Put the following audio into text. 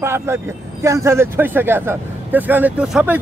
पार्टलाई क्यान्सरले छोइसकेको छ। त्यस कारणले त्यो सबै।